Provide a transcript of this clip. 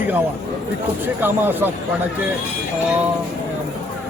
गांवांत ही खुबशीं कामां आसात कोणाचे.